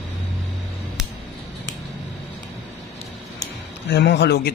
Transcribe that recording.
Ayan mga kalugit.